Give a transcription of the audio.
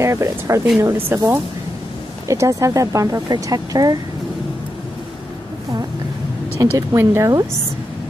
There, but it's hardly noticeable. It does have that bumper protector. Back. Tinted windows.